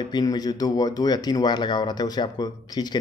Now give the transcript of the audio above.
Pin में जो दो या तीन वायर लगा हुआ रहता है उसे आपको खींच के।